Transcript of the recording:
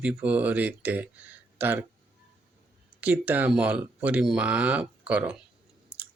বিপরীতে তার কিতামল পরিমাপ করো।